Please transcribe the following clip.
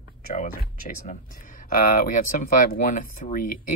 Jawas are chasing them. We have 75138.